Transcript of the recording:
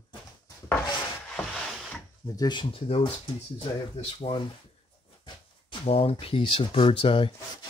In addition to those pieces, I have this one long piece of Birdseye.